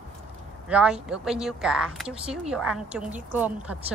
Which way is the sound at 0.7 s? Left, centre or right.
Centre.